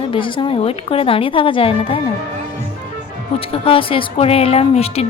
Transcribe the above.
বেশি সময় ওয়েট করে দাঁড়িয়ে থাকা যায় না, তাই না? ফুচকা খাওয়া শেষ করে এলাম মিষ্টির।